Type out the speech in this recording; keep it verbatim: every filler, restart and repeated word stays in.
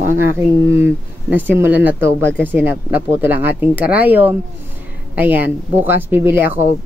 Ang aking nasimulan na tubag kasi naputol ang ating karayom. Ayan, bukas bibili ako.